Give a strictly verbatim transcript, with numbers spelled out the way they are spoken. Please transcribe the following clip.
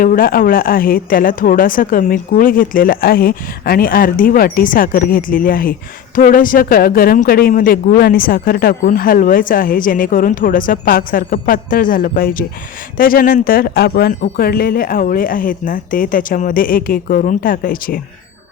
जेवढा आवळा आहे त्याला थोडासा कमी गूळ घेतलेला आहे आणि अर्धी वाटी साखर घेतलेली आहे. थोडंसं क गरम कढईमध्ये गूळ आणि साखर टाकून हलवायचं आहे, जेणेकरून थोडासा पाकसारखं पातळ झालं पाहिजे. त्याच्यानंतर आपण उकडलेले आवळे आहेत ना, ते त्याच्यामध्ये एक एक करून टाकायचे.